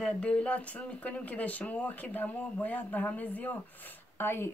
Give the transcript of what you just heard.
دولت چیز می‌کنیم که در شما که دمو باید به همه زیا. ای.